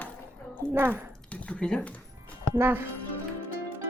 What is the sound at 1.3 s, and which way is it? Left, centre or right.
Speech, centre.